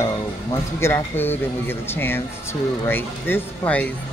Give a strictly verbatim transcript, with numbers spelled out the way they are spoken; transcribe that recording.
So once we get our food and we get a chance to rate this place.